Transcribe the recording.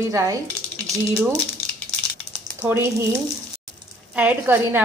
રાઈ, જીરું, થોડી હિંગ એડ કરીને.